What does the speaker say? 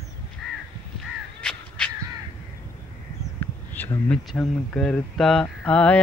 छम छम करता आया।